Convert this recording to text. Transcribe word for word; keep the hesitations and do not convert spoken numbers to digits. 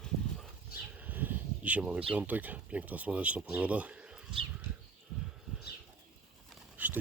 Dzisiaj mamy piątek, piękna słoneczna pogoda.